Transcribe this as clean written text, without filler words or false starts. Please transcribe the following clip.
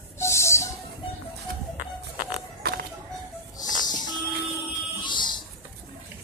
(no speech)